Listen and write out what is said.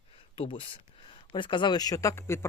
Тубус. Вони сказали, що так.